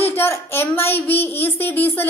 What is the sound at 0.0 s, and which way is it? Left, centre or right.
A child's voice, left.